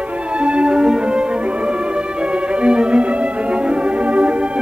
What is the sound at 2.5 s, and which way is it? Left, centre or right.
Music, right.